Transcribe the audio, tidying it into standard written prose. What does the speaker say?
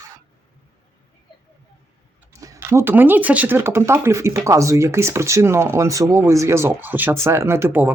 Ну, от мені ця четвірка пентаклів і показує якийсь причинно-ланцюговий зв'язок, хоча це не типове.